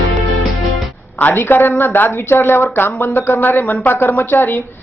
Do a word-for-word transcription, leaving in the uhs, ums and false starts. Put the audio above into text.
अधिकाऱ्यांना दाद विचारल्यावर काम बंद करणारे मनपा कर्मचारी.